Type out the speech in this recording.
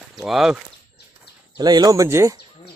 Wow, எல்லாம் இலவம் பஞ்சு.